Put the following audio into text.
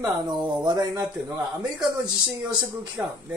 今話題になっているのがアメリカの地震予測機関ね。